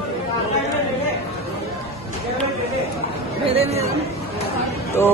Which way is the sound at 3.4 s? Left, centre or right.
Centre.